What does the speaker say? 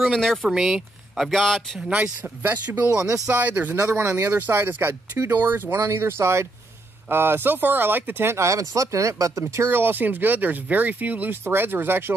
Room in there for me. I've got a nice vestibule on this side. There's another one on the other side. It's got two doors, one on either side. So far, I like the tent. I haven't slept in it, but the material all seems good. There's very few loose threads. There was actually